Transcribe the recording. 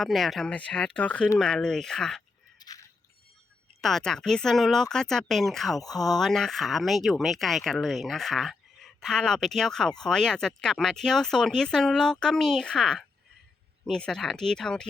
อบแนวธรรมชาติก็ขึ้นมาเลยค่ะ ต่อจากพิษณุโลกก็จะเป็นเขาค้อนะคะ ไม่อยู่ไม่ไกลกันเลยนะคะ ถ้าเราไปเที่ยวเขาค้ออยากจะกลับมาเที่ยวโซนพิษณุโลกก็มีค่ะ มีสถานที่ท่องเที่ยว